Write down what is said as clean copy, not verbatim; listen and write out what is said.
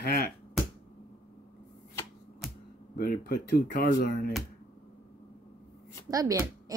Hat. Better put two Charizard in there. That'd be an